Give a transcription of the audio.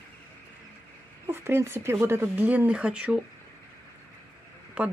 Ну, в принципе, вот этот длинный хочу.